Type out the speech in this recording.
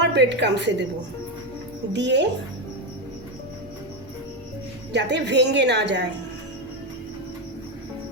Bread ক্রামসে দেব, দিয়ে যাতে ভেঙে না যায়।